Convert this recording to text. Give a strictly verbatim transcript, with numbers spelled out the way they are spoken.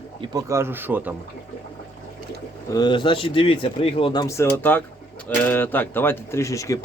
І покажу, що там. Е, значить, дивіться, приїхало нам все отак. Е, так, давайте трішечки.